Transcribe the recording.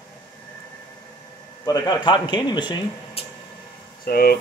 But I got a cotton candy machine. So